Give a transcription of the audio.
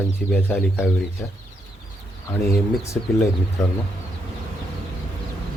Batch आली कावेरीच्या आणि हे मिक्स पिल्लं आहेत मित्रांनो.